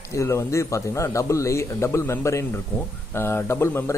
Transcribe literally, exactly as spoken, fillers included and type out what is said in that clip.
இதில் வந்து பார்த்தீங்கன்னா டபுள் லே டபுள் மெம்பரேன் இருக்கும். Double membrane.